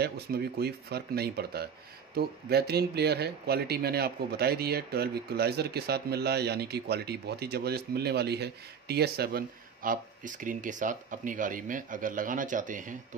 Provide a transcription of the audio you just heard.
उसमें भी कोई फ़र्क नहीं पड़ता है। तो बेहतरीन प्लेयर है, क्वालिटी मैंने आपको बताई दी है। 12 इक्वलाइज़र के साथ मिल रहा है, यानी कि क्वालिटी बहुत ही ज़बरदस्त मिलने वाली है। TS7 आप स्क्रीन के साथ अपनी गाड़ी में अगर लगाना चाहते हैं तो।